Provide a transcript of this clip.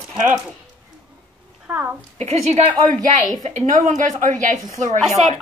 Purple. How? Because you go, oh yay. No one goes, oh yay for fluoro yellow. I said,